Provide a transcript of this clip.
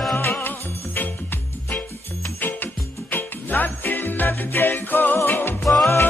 Nothing to take over.